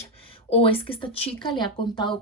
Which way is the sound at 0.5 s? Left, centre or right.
Left.